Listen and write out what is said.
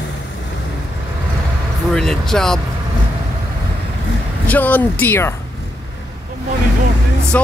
Brilliant job. John Deere.